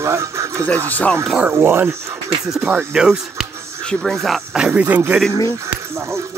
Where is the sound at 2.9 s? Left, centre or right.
Centre.